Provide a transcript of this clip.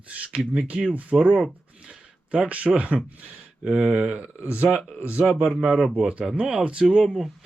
Шкідників, хвороб. Так що забарна робота. Ну, а в цілому.